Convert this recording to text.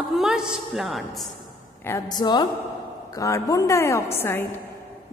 Submerged plants absorb carbon dioxide.